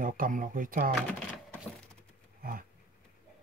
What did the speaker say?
又撳落去揸啦，啊！